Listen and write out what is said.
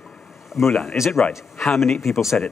Mulan, is it right? How many people said it?